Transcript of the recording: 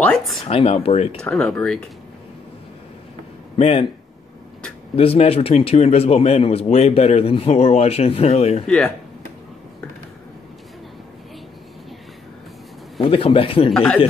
What? Timeout break. Timeout break. Man, this match between two invisible men was way better than what we were watching earlier. Yeah. Would they come back and they're naked?